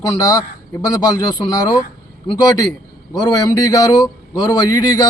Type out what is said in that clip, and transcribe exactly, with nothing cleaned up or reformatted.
కాకుండా ఇబ్బంది పాలు చేస్తున్నారు. ఇంకోటి, గౌరవ ఎండి గారు, గౌరవ ఈడీ గారు.